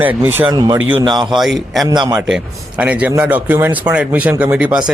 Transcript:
Admission મળ્યું ના હોય એમના માટે અને જેમના ડોક્યુમેન્ટ્સ પણ એડમિશન કમિટી પાસે.